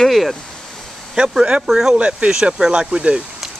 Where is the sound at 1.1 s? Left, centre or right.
Centre.